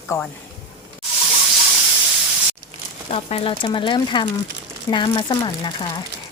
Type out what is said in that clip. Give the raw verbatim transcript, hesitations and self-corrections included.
ก่อน ต่อไปเราจะมาเริ่มทำน้ำมัสมั่นนะคะ